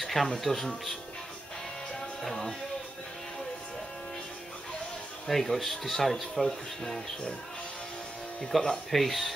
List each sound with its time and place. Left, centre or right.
0.0 s music: centre
0.4 s speech: centre
2.2 s speech: centre
5.3 s speech: centre
8.5 s speech: centre